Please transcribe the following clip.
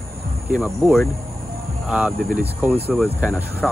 Came aboard, the village council was kind of shocked.